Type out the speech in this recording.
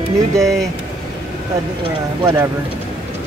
New day, but whatever.